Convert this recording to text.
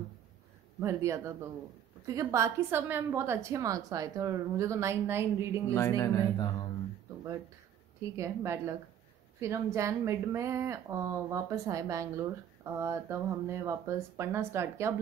भर दिया था। तो क्योंकि बाकी सब में हम बहुत अच्छे मार्क्स आए थे और मुझे तो 9 9 रीडिंग लिसनिंग में था हम तो, बट ठीक है, बैड लक। फिर हम जैन मिड में वापस आए बैंगलोर, तब हमने वापस पढ़ना स्टार्ट किया।